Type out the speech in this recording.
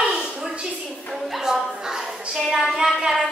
Dulcis in fundo, c'è la mia cara.